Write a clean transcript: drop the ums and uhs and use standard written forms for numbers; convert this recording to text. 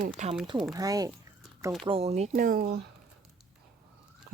ทำถุงให้โปร่งๆนิดนึง